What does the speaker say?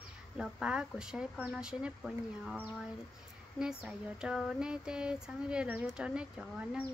Los pab kuv saib phau no seb nej puas nyiam os. Nej xav yuav rau nej tej txheeb ze los yog rau nej cov neeg.